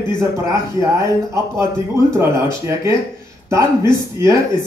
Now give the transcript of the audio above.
Dieser brachialen, abartigen Ultralautstärke, dann wisst ihr, es